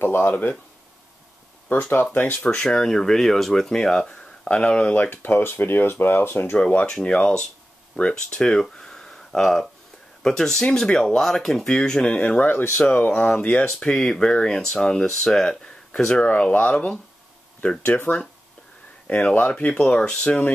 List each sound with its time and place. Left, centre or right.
0.0 s speech: left
1.7 s speech: left
2.4 s speech: centre
4.9 s speech: left
6.6 s speech: left
8.1 s speech: centre; by 13.1 s left
13.1 s speech: centre
13.4 s speech: left
13.7 s speech: centre
16.3 s speech: left
19.5 s speech: centre